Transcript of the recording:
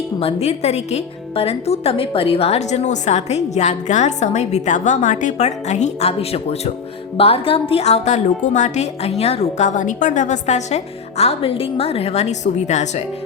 મંદિર તરીકે, પરંતુ તમે પરિવારજનો સાથે યાદગાર સમય વિતાવવા માટે પણ અહીં આવી શકો છો. બહારગામથી આવતા લોકો માટે અહીંયા રોકાવાની પણ વ્યવસ્થા છે. આ બિલ્ડિંગમાં રહેવાની સુવિધા છે.